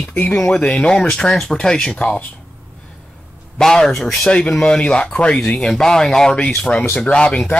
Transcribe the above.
Even with the enormous transportation cost, buyers are saving money like crazy and buying RVs from us and driving